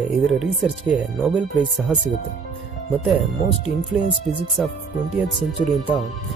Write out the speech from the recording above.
ಇದರ ರಿಸರ್ಚ್ಗೆ Nobel prize ಸಹ ಸಿಗುತ್ತೆ. ಮತ್ತು most influence physics of 20th century ಅಂತ.